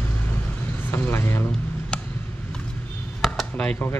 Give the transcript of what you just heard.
Xanh lè luôn. Ở đây có cái.